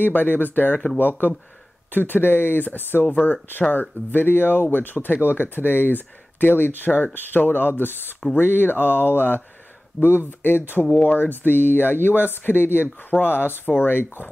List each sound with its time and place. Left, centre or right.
0.0 s speech: left